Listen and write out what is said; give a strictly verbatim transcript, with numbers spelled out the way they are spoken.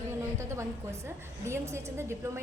ಅನ್ನುವಂಥದ್ದು ಒಂದು course. D M C H ಅಂದರೆ ಡಿಪ್ಲೊಮಾ.